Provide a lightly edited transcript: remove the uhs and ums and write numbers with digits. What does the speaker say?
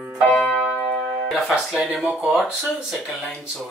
ఇక్కడ first line ఏమో cards, second line.